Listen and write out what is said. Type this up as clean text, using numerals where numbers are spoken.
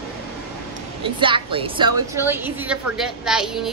Exactly. So it's really easy to forget that you need